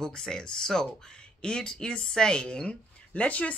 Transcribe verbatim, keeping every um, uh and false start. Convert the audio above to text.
Book says. So it is saying, let your